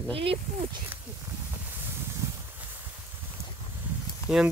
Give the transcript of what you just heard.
Или пучки.